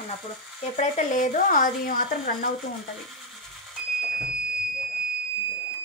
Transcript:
ఉన్నప్పుడు. ఎప్పుడైతే లేదో అది మాత్రం రన్ అవుతూ ఉంటుంది.